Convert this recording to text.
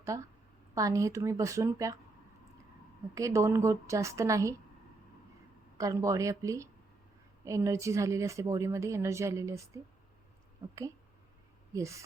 पाणी हे तुम्ही बसून प्या. ओके, दोन घोट, जास्त नाही, कारण बॉडी आपली एनर्जी झालेली असते, बॉडीमध्ये एनर्जी आलेली असते. Okay, yes.